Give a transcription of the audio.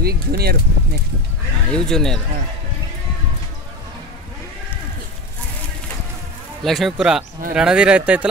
ಈಗ junior next. ಇವು junior. Lakshmipura Ranadheera ಎತ್ತೈತಲ್ಲ.